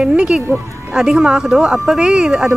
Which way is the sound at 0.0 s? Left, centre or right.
Centre.